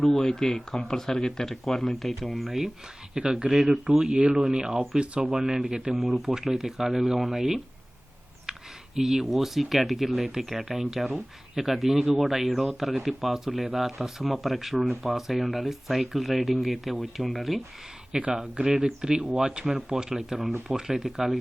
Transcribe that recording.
అయితే కంపల్సరీగా అయితే రిక్వైర్మెంట్ అయితే ఉన్నాయి. ఇక గ్రేడ్ 2Aలోని ఆఫీస్ సూపరింటెండెంట్కి అయితే 3 పోస్టులు అయితే ఖాళీలుగా ఉన్నాయి. ఈ ఓసీ కేటగిరీలో అయితే కేటాయించారు. ఇక దీనికి కూడా 7వ తరగతి పాసు లేదా తత్సమ పరీక్షలోని పాస్ అయి ఉండాలి. సైకిల్ రైడింగ్ అయితే వచ్చి ఉండాలి. ఇక గ్రేడ్ 3 వాచ్మెన్ పోస్టులు అయితే 2 పోస్టులు అయితే ఖాళీ.